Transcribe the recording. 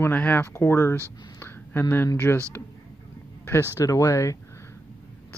2.5 quarters and then just pissed it away.